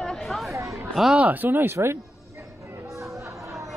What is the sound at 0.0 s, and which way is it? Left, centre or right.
Chatter, centre.